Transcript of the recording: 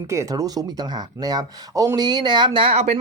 เกตทะลุซุ้มอีกต่างหากนะครับ องค์นี้นะครับนะเอาเป็น